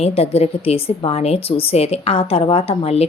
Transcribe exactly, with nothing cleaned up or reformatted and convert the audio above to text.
దగ్గరికి తీసి బాగానే చూసేది. ఆ తర్వాత మళ్ళీ.